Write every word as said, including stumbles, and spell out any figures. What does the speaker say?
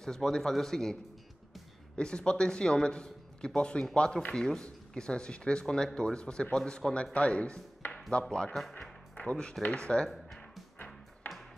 Vocês podem fazer o seguinte: esses potenciômetros que possuem quatro fios, que são esses três conectores, você pode desconectar eles da placa, todos três, certo?